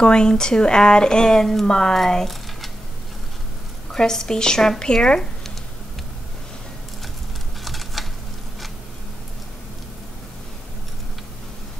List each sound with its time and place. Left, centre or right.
0.0 s speech: left
3.9 s speech: centre
7.6 s a sound: centre